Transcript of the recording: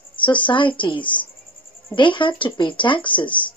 Societies. They had to pay taxes.